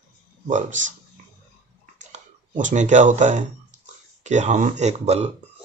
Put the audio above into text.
Bulbs. उसमें क्या होता है कि हम एक बल्ब।